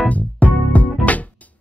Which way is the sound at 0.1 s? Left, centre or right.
Left.